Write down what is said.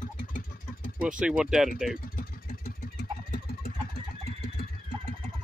We'll see what that'll do.